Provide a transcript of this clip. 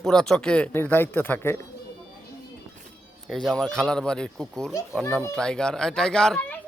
পুরা চকে দায়িত্বে থাকে। এই যে আমার খালার বাড়ির কুকুর, ওর নাম টাইগার। এই টাইগার।